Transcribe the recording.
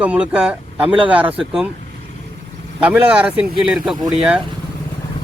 முழுக்க தமிழக அரசுக்கும் தமிழக அரசின் கீழ் இருக்கக்கூடிய.